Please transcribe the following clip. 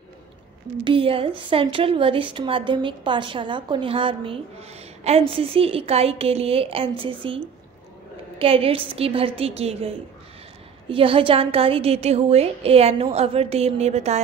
BL central वरिष्ठ माध्यमिक पाठशाला कुनिहार में एनसीसी इकाई के लिए एनसीसी कैडेट्स की भर्ती की गई। यह जानकारी देते हुए एएनओ अवरदेव ने बताया।